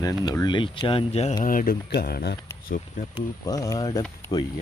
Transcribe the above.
നുള്ളിൽ ചാഞ്ചാടും കാണാം സ്വപ്നപ്പൂപ്പാടം കൊയ്യ.